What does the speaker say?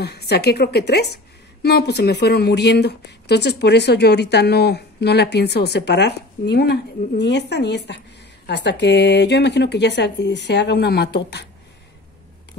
Saqué creo que 3. No, pues se me fueron muriendo. Entonces por eso yo ahorita no la pienso separar, ni una, ni esta, ni esta. Hasta que yo imagino que ya se haga una matota.